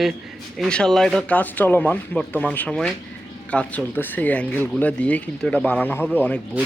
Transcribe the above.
ইনশাল্লাহ এটার কাজ চলমান, বর্তমান সময়ে কাজ চলতেছে। এই অ্যাঙ্গেলগুলো দিয়ে কিন্তু এটা বানানো হবে অনেক।